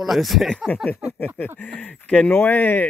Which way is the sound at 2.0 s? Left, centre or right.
Left.